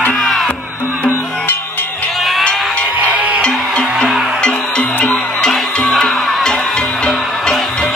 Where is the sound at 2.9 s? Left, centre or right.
Right.